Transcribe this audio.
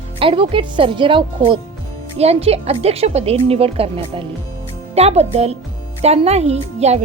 Advocate Sarjerao Khot यांची अध्यक्षपदी निवड करण्यात आली. त्याबद्दल त्यांनाही यावेळी.